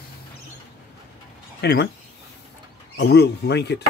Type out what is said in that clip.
Anyway, I will link it